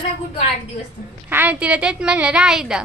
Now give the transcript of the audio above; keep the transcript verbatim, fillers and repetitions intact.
गुड्डू आठ दिवस. हा, तिला तेच म्हणलं, राहा इथं.